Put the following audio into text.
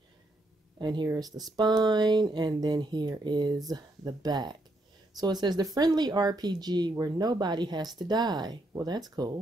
And here is the spine, and then here is the back. So it says the friendly RPG where nobody has to die. Well, that's cool.